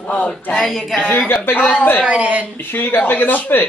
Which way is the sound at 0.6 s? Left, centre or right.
Centre.